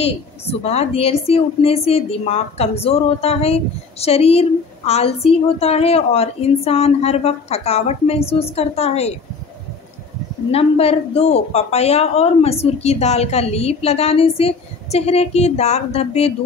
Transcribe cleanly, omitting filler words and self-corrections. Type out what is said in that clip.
1. सुबह देर से उठने से दिमाग कमज़ोर होता है, शरीर आलसी होता है और इंसान हर वक्त थकावट महसूस करता है। नंबर 2, पपैया और मसूर की दाल का लेप लगाने से चेहरे के दाग धब्बे।